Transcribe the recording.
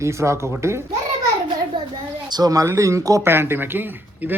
ఈ ఫ్రాక్ ఒకటి. సో మళ్ళీ ఇంకో ప్యాంట్ ఈమెకి.